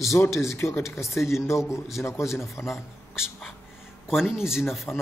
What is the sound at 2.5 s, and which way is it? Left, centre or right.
Speech, left.